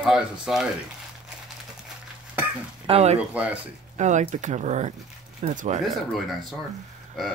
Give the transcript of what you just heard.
High society. Real classy. I like the cover art. That's why. It is a really nice art.